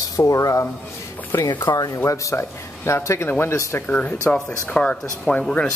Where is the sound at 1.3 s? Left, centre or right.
Left.